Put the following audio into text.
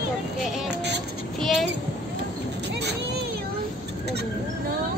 Porque es fiel.